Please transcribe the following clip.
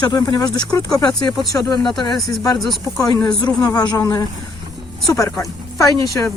Siodłem, ponieważ dość krótko pracuje pod siodłem, natomiast jest bardzo spokojny, zrównoważony. Super koń. Fajnie się